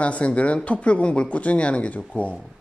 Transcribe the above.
학생들은 토플 공부를 꾸준히 하는 게 좋고.